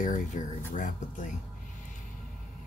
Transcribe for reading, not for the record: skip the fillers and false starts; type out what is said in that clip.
Very, very rapidly.